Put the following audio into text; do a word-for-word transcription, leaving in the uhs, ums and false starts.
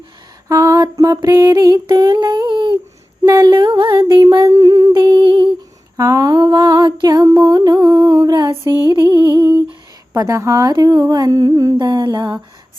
ఆత్మ ప్రేరితులై నలువది మంది ఆ వాక్యమును వ్రాసిరి పదహారు వందల.